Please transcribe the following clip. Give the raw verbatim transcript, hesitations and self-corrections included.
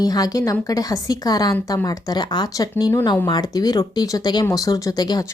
ಹಾಗೆ ನಮ್ಮ ಕಡೆ ಹಸಿ ಖಾರ ಅಂತ ಮಾಡ್ತಾರೆ, ಆ ಚಟ್ನಿನೂ ನಾವು ಮಾಡ್ತೀವಿ. ರೊಟ್ಟಿ ಜೊತೆಗೆ, ಮೊಸರು ಜೊತೆಗೆ.